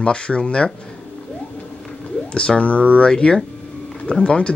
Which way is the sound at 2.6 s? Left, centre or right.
Left.